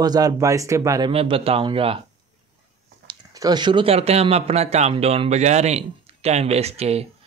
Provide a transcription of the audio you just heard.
2022 के बारे में बताऊंगा। तो शुरू करते हैं हम अपना काम डाउन बगैर टाइम वेस्ट के।